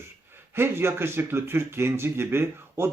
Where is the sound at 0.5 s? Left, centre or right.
Right.